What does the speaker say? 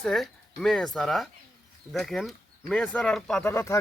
মেয়ে চারা দেখেন, মেয়ে চারার পাতাটা।